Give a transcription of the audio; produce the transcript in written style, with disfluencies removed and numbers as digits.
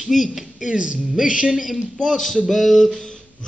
Week is Mission Impossible.